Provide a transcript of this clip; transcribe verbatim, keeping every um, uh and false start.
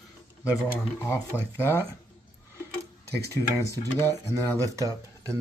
Lever arm off like that. Takes two hands to do that, and then I lift up. And